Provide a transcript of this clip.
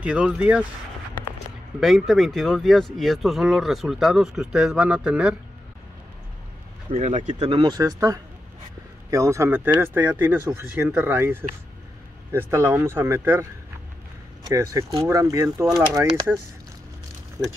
22 días, 20, 22 días, y estos son los resultados que ustedes van a tener. Miren, aquí tenemos esta que vamos a meter. Esta ya tiene suficientes raíces. Esta la vamos a meter, que se cubran bien todas las raíces.